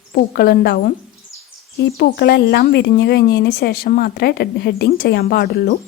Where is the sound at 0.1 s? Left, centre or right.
Left.